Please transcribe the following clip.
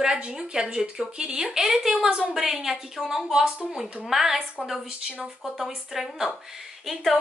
Furadinho, que é do jeito que eu queria. Ele tem umas ombreirinhas aqui que eu não gosto muito, mas quando eu vesti não ficou tão estranho não. Então